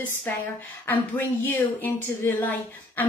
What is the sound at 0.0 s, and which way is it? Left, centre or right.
A woman's voice, left.